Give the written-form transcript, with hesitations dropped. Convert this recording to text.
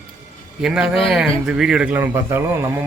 என்னதான் இந்த வீடியோ எடுக்கலாம்னு பார்த்தாலும் நம்ம.